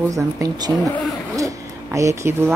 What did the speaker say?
Usando pentinho, não. Aí aqui do